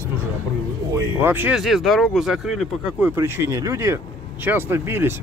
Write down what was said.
Тоже обрывы. Ой. Вообще здесь дорогу закрыли по какой причине? Люди часто бились.